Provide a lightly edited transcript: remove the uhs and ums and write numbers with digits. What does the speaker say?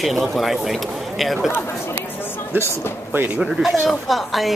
In Oakland, I think. But this lady, introduce yourself. Hello, I